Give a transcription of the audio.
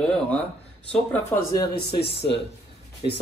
Hein? Só para fazer essa.